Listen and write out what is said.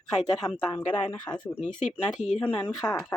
ใครจะทำตามก็ได้นะคะ สูตรนี้ 10 นาทีเท่านั้นค่ะ